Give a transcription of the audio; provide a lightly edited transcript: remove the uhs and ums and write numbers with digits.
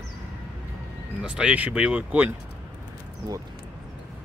Настоящий боевой конь. Вот.